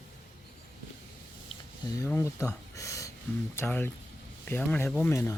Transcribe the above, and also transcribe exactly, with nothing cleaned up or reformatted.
이런 것도 음, 잘 배양을 해보면은.